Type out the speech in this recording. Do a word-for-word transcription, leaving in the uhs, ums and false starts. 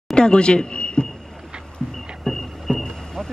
ーごじゅう。